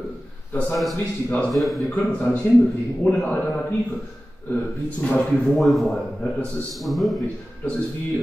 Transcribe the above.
Das sei das Wichtige. Also wir können uns da nicht hinbewegen ohne eine Alternative, wie zum Beispiel Wohlwollen. Ne? Das ist unmöglich. Das ist wie